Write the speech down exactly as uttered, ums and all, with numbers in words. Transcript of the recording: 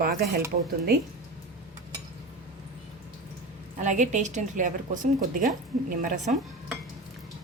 బాగా హెల్ప్ అవుతుంది. అలాగే taste and flavour కోసం కొద్దిగా నిమ్మరసం.